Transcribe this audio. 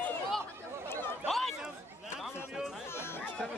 Langsam, Jungs.